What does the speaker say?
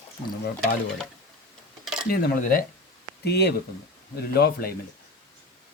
നമ്മൾ പാല് പോലെ. ഇനി നമ്മളിതിനെ തീയെ വെക്കുന്നു, ഒരു ലോ ഫ്ലെയിമിൽ.